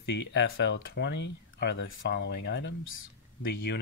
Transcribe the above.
The FL20 are the following items: the